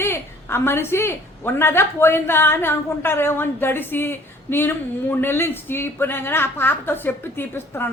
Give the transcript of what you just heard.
ఆ మనిషి ఉన్నదా పోయిందా అని అనుకుంటారేమో అని దడిసి నేను 3 నెలల నుంచి తీయిపోయినా కానీ ఆ పాపతో చెప్పి తీపిస్తున్నాను.